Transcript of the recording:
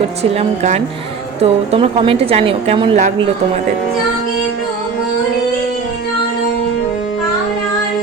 করছিলাম গান। তো তোমরা কমেন্টে জানিও কেমন লাগলো তোমাদের। জাগে প্রহরী।